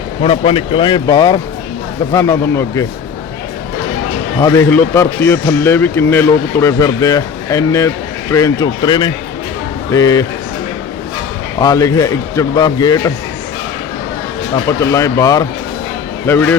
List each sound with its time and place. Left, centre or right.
0.2 s speech: left
4.4 s speech: centre
11.6 s speech: centre
14.5 s speech: centre